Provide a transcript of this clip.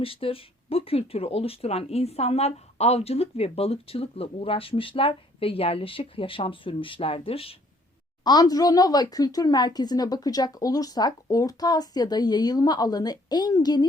Bu kültürü oluşturan insanlar avcılık ve balıkçılıkla uğraşmışlar ve yerleşik yaşam sürmüşlerdir. Andronova Kültür Merkezi'ne bakacak olursak Orta Asya'da yayılma alanı en geniş